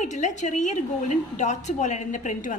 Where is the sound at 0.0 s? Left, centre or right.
Left.